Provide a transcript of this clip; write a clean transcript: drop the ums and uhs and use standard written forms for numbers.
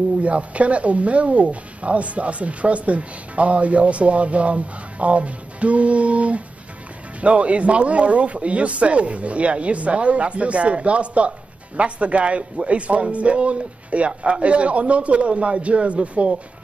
You have Kenneth Omeruo. That's interesting. You also have Abdul. No, it's Maruf Yusuf. Yeah, Yusuf. That's Maruf Yusuf. The guy. That's the guy. He's from unknown. Yeah, unknown to a lot of Nigerians before.